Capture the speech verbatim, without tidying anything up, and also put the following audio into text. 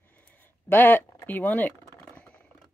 But you want it